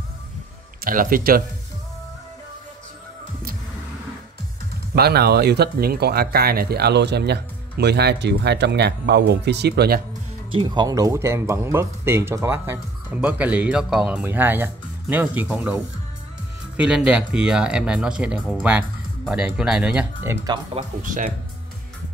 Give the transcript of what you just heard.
Đây là phía trên. Bác nào yêu thích những con Akai này thì alo cho em nha. 12.200.000 bao gồm phí ship rồi nha. Chuyển khoản đủ thì em vẫn bớt tiền cho các bác nha. Em bớt cái lĩ đó còn là 12 nha, nếu chuyển khoản đủ. Khi lên đèn thì em này nó sẽ đèn màu vàng và đèn chỗ này nữa nha. Em cắm các bác cùng xem.